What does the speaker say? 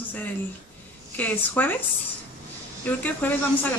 A hacer el que es jueves. Yo creo que el jueves vamos a